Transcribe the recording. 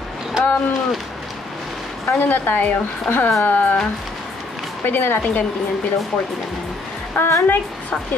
Ano na tayo? Pwede na natin gamitin yan. Below 40 naman. Unlike succulent.